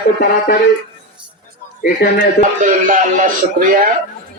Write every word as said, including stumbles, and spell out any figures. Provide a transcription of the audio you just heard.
তাড়াতাড়ি এখানে আলহামদুলিল্লাহ, আল্লাহ শুকরিয়া।